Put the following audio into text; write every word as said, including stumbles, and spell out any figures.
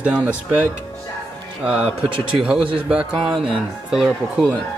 Down the spec, uh, put your two hoses back on and fill her up with coolant.